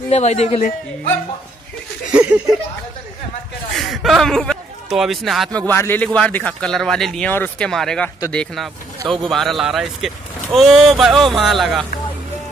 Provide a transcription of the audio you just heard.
ले भाई देख ले। तो अब इसने हाथ में गुब्बारे ले ले, गुब्बारे दिखा, कलर वाले लिए और उसके मारेगा तो देखना। तो गुब्बारा ला रहा है इसके। ओ भाई ओ वहां लगा।